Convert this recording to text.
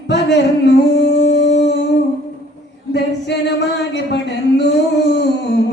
പകർന്നു, ദർശനമാകെ പടർന്നു.